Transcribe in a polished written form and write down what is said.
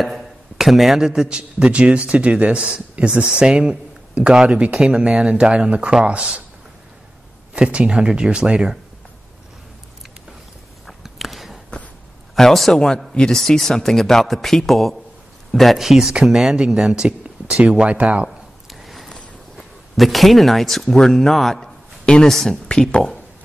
Commanded the Jews to do this is the same God who became a man and died on the cross 1,500 years later. I also want you to see something about the people that he's commanding them to wipe out. The Canaanites were not innocent people.